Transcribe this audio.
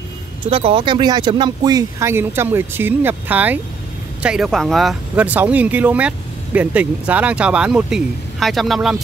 Chúng ta có Camry 2.5Q 2019 nhập Thái, chạy được khoảng gần 6.000 km, biển tỉnh, giá đang chào bán 1 tỷ 255 triệu.